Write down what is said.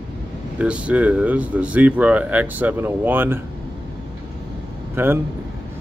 This is the Zebra X701 pen.